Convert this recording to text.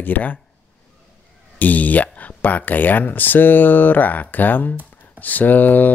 Kira-kira? Iya, pakaian seragam sekolah.